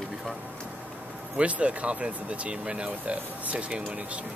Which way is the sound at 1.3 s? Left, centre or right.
Right.